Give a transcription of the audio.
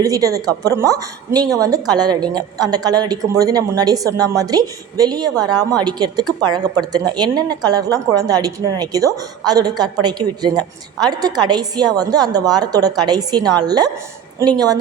எழுதிட்டதுக்கப்புறமா நீங்கள் வந்து கலர் அடிங்க. அந்த கலர் அடிக்கும்பொழுது நான் முன்னாடியே சொன்ன மாதிரி வெளியே வராமல் அடிக்கிறதுக்கு பழக்கப்படுத்துங்க. என்னென்ன கலர்லாம் குழந்தை அடிக்கணும்னு நினைக்கிதோ அதோட கற்பனைக்கு விட்டுருங்க. அடுத்து கடைசியாக வந்து அந்த வாரத்தோட கடைசி நாளில் நீங்கள் வந்து.